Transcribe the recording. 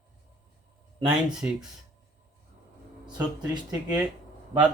96, 36 থেকে বাদ।